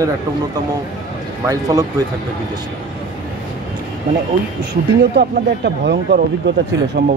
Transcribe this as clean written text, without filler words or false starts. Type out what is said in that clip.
একটা অন্যতম মাইলফলক হয়ে থাকবে বিদেশে। মানে ওই শুটিংয়েও তো আপনাদের একটা ভয়ঙ্কর অভিজ্ঞতা ছিল সম্ভবত।